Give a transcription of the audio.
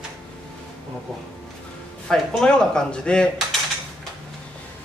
この子、はい、このような感じで。